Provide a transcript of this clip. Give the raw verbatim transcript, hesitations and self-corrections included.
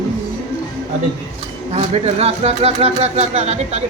হ্যাঁ, বেটার। রাখ রাখ রাখ রাখ রাখ রাখ রাখ, আগে আগে।